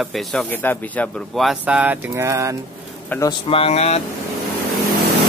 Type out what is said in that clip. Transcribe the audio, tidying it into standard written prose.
Besok kita bisa berpuasa dengan penuh semangat.